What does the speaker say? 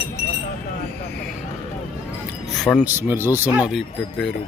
Friends, మీరు చూస్తున్నది పెబ్బేరు.